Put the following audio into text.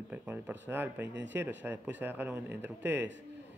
el personal penitenciario, ya después se agarraron entre ustedes.